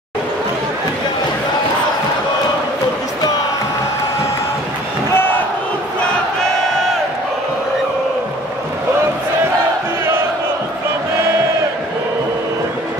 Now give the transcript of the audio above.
Vamos Flamengo! Vamos ser campeão, vamos Flamengo!